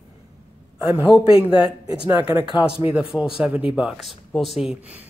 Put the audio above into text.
I'm hoping that it's not going to cost me the full 70 bucks. We'll see.